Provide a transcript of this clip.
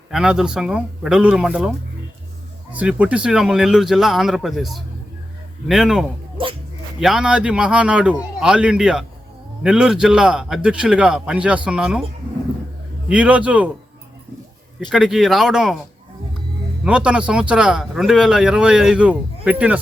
యానాదుల సంఘం, విడవలూరు మండలం, శ్రీ పొట్టి శ్రీరాములు నెల్లూరు జిల్లా, ఆంధ్రప్రదేశ్. నేను యానాది మహానాడు ఆల్ ఇండియా నెల్లూరు జిల్లా అధ్యక్షులుగా పనిచేస్తున్నాను. ఈరోజు ఇక్కడికి రావడం నూతన సంవత్సర 2025 పెట్టిన.